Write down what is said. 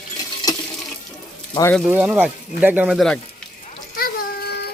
ভালো করে ধুয়ে আনো, রাখ, ডেকটার মধ্যে রাখ।